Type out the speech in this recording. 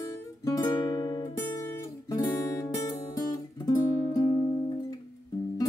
(no speech)